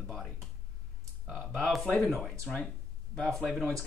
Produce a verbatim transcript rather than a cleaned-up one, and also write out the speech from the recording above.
the body. Uh, bioflavonoids, right? Bioflavonoids.